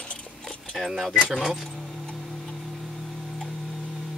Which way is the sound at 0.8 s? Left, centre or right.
Centre.